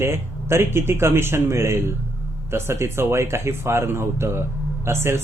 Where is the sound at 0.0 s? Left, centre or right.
Right.